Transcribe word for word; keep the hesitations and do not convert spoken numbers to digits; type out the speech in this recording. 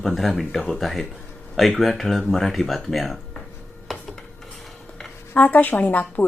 पंधरा मिनिटं होत आहेत. ऐकूया ठळक मराठी बातम्या. आकाशवाणी नागपूर.